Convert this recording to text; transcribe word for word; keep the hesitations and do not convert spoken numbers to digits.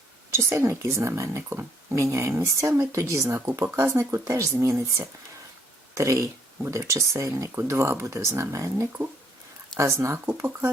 Чисельник із знаменником міняємо місцями, тоді знак у показнику теж зміниться. три буде в чисельнику, два буде в знаменнику, а знак у показнику.